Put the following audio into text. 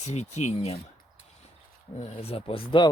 Цвітінням запоздала.